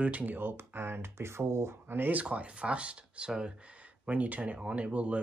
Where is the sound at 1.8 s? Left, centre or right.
Right.